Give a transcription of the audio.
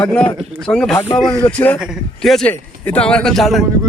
ভাগনা সঙ্গে ভাগনা বমি করছিল, ঠিক আছে? এটা আমার এখন জালটা।